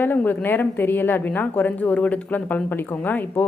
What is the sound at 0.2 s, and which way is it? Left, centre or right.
A woman's voice, left.